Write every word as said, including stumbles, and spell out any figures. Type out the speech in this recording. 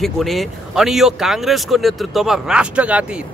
ठिक हुने अनि यो काङ्ग्रेसको नेतृत्वमा राष्ट्रघाती।